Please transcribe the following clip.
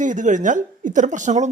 ചെയ്ത് കഴിഞ്ഞാൽ ഇത്തരം പ്രശ്നങ്ങളൊന്നും.